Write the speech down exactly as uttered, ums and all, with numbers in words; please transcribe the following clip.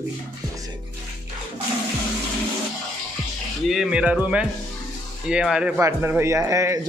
ये मेरा रूम है, ये हमारे पार्टनर भैया है।